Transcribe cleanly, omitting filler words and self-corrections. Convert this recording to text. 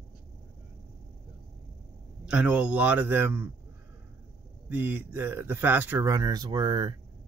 I know a lot of them, the faster runners were